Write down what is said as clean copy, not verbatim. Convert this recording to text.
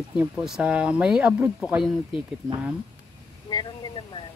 Niyo po sa may abroad po kayo ng ticket, ma'am? Meron din naman.